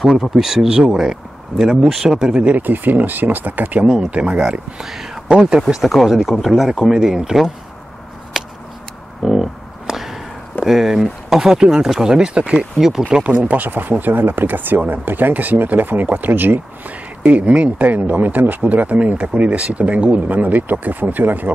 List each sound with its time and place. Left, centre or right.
0.0 s speech: centre
2.3 s speech: right
4.1 s speech: right
5.8 s speech: centre
8.3 s a sound: centre
10.6 s speech: centre
13.3 s speech: right
17.2 s speech: right